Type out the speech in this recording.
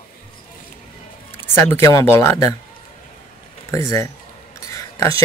Sabe o que é uma bolada? Pois é. Tá.